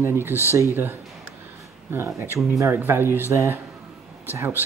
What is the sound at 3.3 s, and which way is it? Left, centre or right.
Speech, right.